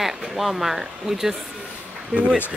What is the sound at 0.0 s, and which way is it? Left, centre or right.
Speech, centre.